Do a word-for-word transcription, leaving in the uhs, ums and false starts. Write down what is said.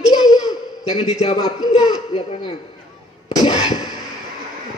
Iya iya. Jangan dijawab. Enggak, lihat sana.